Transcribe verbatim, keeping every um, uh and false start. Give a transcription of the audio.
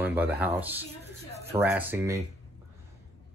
By the house, harassing me.